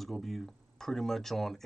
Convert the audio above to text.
It's going to be pretty much on